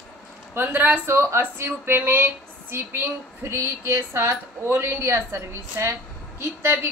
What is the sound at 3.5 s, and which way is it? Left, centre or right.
A woman's voice, right.